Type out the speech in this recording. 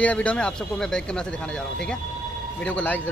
Video में आप सबको मैं बैक कैमरा से दिखाने जा रहा हूँ, ठीक है। वीडियो को लाइक।